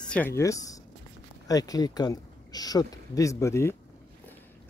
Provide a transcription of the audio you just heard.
Sirius. I click on shoot this body.